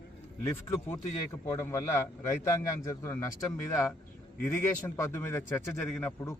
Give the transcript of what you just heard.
లిఫ్ట్లు పూర్తి చేయకపోవడం వల్ల రైతాంగానికి జరుగుతున్న నష్టం మీద ఇరిగేషన్ పద్దు మీద చర్చ జరిగినప్పుడు.